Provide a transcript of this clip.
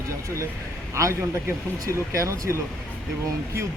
যে আসলে আয়োজনটা কেমন ছিল, কেন ছিল এবং কি।